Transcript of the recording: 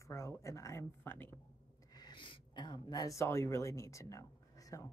Frowe, and I'm funny. That is all you really need to know. So.